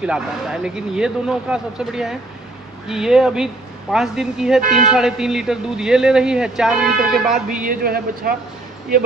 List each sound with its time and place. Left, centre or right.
0.0 s a man's voice: centre
7.6 s speech: right